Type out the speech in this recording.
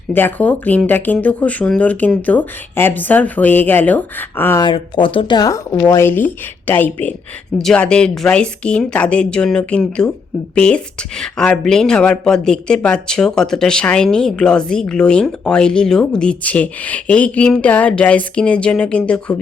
দেখো, ক্রিমটা কিন্তু খুব সুন্দর কিন্তু অ্যাবজর্ব হয়ে গেল আর কতটা অয়েলি টাইপের। যাদের ড্রাই স্কিন তাদের জন্য কিন্তু বেস্ট। আর ব্লেন্ড হওয়ার পর দেখতে পাচ্ছ কতটা shiny, glossy, glowing, oily look দিচ্ছে। এই ক্রিমটা ড্রাই স্কিনের জন্য কিন্তু খুবই।